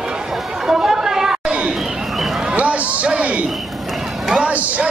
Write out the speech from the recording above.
ここから。わっしょいわっしょい。